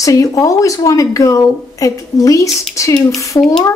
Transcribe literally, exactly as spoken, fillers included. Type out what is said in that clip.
So you always want to go at least to four.